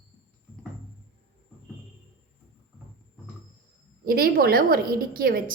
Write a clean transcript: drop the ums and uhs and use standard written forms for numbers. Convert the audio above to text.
இதே போல் ஒரு இடுக்கியை வச்சு.